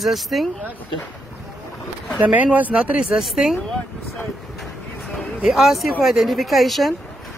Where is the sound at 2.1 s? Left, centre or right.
Right.